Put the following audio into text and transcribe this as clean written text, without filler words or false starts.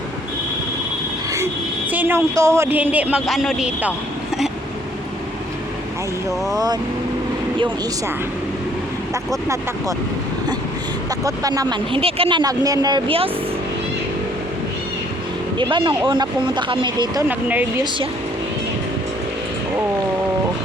Sinong tuhod hindi mag-ano dito? Ayun. Yung isa. Takot na takot. Takot pa naman. Hindi ka na nagne-nervyos? Di ba nung una pumunta kami dito, nagnervyos siya? Oh.